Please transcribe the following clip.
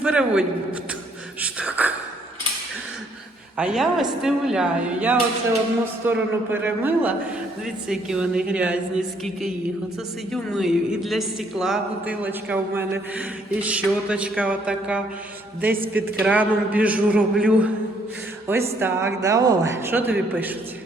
Переводь ту штуку. А я ось те гуляю. Я оце одну сторону перемила. Дивіться, які вони грязні, скільки їх. Оце сидю мию. І для стекла бутилочка у мене, і щоточка отака. Десь під краном біжу, роблю. Ось так, да, Вова? Що тобі пишуть?